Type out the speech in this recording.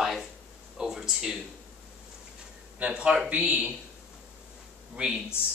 Over 2. Now part B reads,